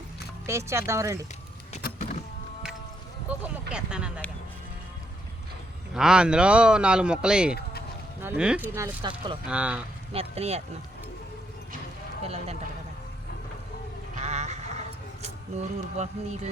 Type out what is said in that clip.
Taste చేద్దాం రండి. ఒక్కొక్క ముక్క వేస్తాను అందాక. అందులో నాలుగు ముక్కలు. నాలుగు నాలుగు కక్కలు మెత్తని వేస్తున్నాం, పిల్లలు తింటారు కదా. ఆహా, నోరు ఊరిపోతుంది.